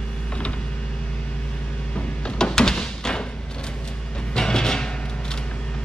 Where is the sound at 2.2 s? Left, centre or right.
Centre.